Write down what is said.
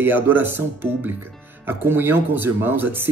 A adoração pública, a comunhão com os irmãos, a disciplina.